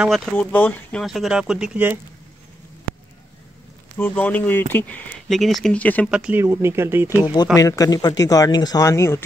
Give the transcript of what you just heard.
हुआ था root ball, यहाँ से अगर आपको दिख जाए रूट बाउंडिंग हुई थी, लेकिन इसके नीचे से पतली रूट निकल रही थी। तो बहुत मेहनत करनी पड़ती है, गार्डनिंग आसान नहीं होती।